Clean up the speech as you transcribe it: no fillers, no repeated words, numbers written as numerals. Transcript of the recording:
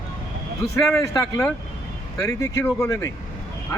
दुसऱ्या वेळेस टाकलं तरी देखील उगवलं नाही.